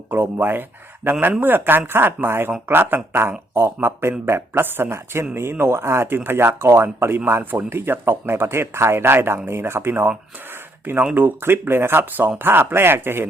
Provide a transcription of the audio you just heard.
กลมไว้ ดังนั้นเมื่อการคาดหมายของกราฟต่างๆ ออกมาเป็นแบบลักษณะเช่นนี้โนอาจึงพยากรณ์ปริมาณฝนที่จะตกในประเทศไทยได้ดังนี้นะครับพี่น้อง พี่น้องดูคลิปเลยนะครับสองภาพแรกจะเห็น